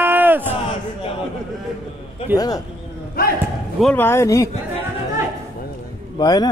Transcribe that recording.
गोल भयो नि, भएन।